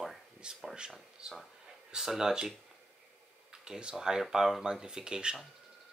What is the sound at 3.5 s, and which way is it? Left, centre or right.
Speech, centre.